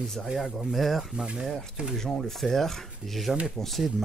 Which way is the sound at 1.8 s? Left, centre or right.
Right.